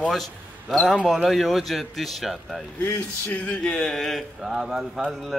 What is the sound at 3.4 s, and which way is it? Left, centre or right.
A man's voice, centre.